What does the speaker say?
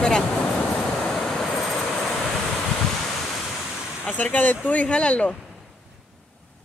Espera. Acércate tú y jálalo.